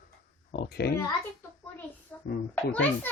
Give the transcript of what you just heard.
오케이. 왜 아직도 꿀이 있어? 꿀.